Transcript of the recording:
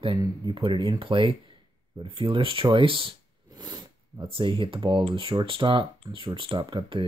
Then you put it in play. Go to fielder's choice. Let's say you hit the ball to the shortstop. The shortstop got the